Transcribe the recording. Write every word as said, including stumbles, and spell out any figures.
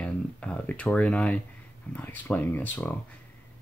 And uh, Victoria and I, I'm not explaining this well.